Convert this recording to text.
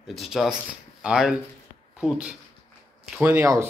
It's just I'll put 20 hours.